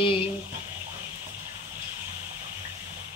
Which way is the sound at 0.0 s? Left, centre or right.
Centre.